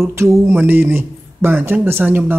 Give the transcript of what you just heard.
True Money នេះបាទអញ្ចឹងដោយសារខ្ញុំ។